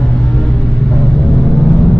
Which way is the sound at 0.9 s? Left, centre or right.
Left.